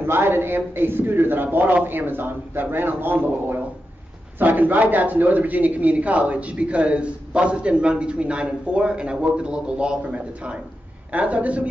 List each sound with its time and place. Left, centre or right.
0.0 s a man's voice: right; by 11.6 s centre